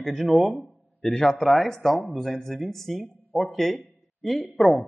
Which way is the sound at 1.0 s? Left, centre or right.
Left.